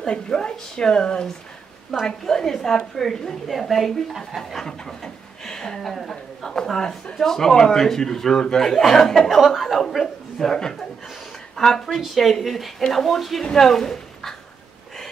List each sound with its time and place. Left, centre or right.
0.0 s a woman's voice: centre